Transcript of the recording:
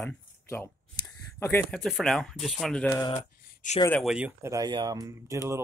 So, okay, that's it for now. I just wanted to share that with you, that I did a little.